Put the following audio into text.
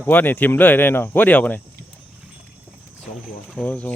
หัวนี่ทิ่มเลยได้เนาะหัวเดียวบ่นี่ สองหัว โอ้